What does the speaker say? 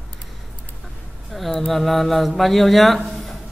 Là bao nhiêu nhá.